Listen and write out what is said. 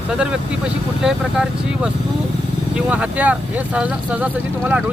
सदर व्यक्तीपाशी कुठल्याही प्रकारची वस्तू किंवा हत्यार हे सहजासहजी तुम्हाला आढळू.